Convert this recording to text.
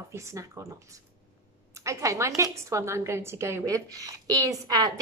Snack or not. Okay, my next one I'm going to go with is